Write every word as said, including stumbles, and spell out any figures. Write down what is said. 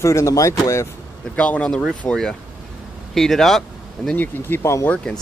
Food in the microwave. They've got one on the roof for you. Heat it up, and then you can keep on working.